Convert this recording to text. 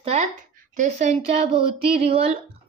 असतात, ते सनच्या भोवती रिव्हॉल्व.